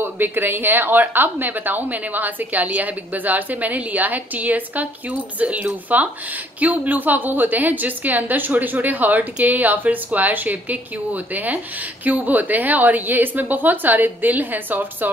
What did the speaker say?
बिक रही हैं। और अब मैं बताऊं मैंने वहां से क्या लिया है बिग बाजार से। मैंने लिया है TS का cubes loofah. Cube loofah वो होते हैं जिसके अंदर छोटे छोटे हर्ट के या फिर स्क्वायर शेप के क्यूब होते हैं। और ये इसमें बहुत सारे दिल हैं सॉफ्ट।